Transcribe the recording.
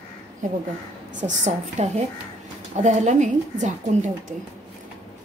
हे बघा, असं सॉफ्ट आहे. आता ह्याला मी झाकून ठेवते.